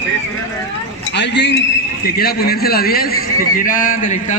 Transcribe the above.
Alguien que quiera ponerse la 10, que quiera deleitar.